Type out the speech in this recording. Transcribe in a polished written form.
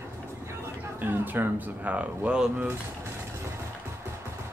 In terms of how well it moves.